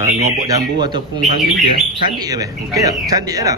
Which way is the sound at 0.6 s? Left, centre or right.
Centre.